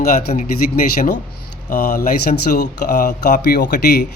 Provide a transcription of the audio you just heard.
అతని designation, licence copy ఒకటి.